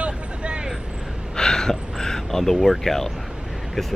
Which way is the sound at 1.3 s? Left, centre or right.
Left.